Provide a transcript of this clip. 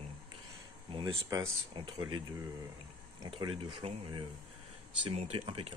mon espace entre les deux flancs et c'est monté impeccable.